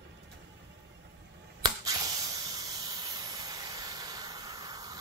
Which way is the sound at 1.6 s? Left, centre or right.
Centre.